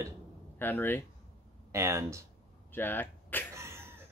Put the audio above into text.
Henry. And Jack.